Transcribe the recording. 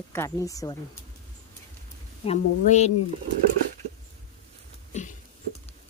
ากาศในสวน ยามมื้อเว็น